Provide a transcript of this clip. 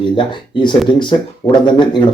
ഈ സെറ്റിങ്സ് ഉടൻ തന്നെ നിങ്ങൾ.